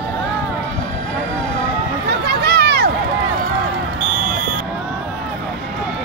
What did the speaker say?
Go, go, go!